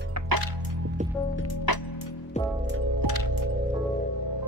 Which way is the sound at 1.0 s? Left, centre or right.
Centre.